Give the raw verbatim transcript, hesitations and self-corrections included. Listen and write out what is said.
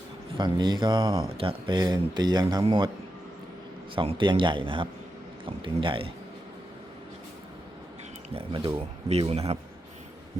ฝั่งนี้ก็จะเป็นเตียงทั้งหมด สองเตียงใหญ่นะครับสองเตียงใหญ่ เดี๋ยวมาดูวิวนะครับ